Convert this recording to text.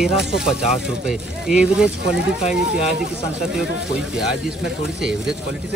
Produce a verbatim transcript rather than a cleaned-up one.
तेरह सौ पचास रुपये एवरेज क्वालिटी का ये प्याज है किसान साथियों। तो कोई प्याज इसमें थोड़ी सी एवरेज क्वालिटी से।